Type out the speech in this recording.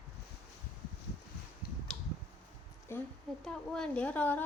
นะไอ้เต้าอ้วนเดี๋ยวรอ